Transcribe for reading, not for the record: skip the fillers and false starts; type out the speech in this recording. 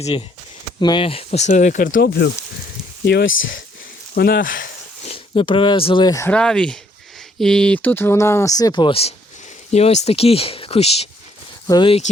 Ми посадили картоплю, і ось вона, ми привезли гравій, і тут вона насипалась. І ось такий кущ великий.